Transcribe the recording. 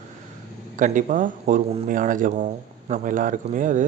கண்டிப்பாக ஒரு உண்மையான ஜெபம். நம்ம எல்லாருக்குமே அது.